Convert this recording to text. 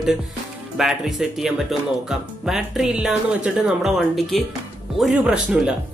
Battery set ചെയ്യാൻ പറ്റുമോ നോക്കാം. ബാറ്ററി ഇല്ലാന്ന് വെച്ചിട്ട് നമ്മുടെ വണ്ടിക്ക് ഒരു പ്രശ്നമില്ല.